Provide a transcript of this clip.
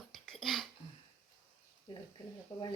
ഈർക്കിലൊക്കെ.